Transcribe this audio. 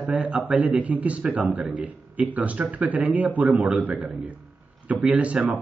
है, आप पहले देखें किस पे काम करेंगे, एक कंस्ट्रक्ट पे करेंगे या पूरे मॉडल पे करेंगे। तो PLS-SEM आप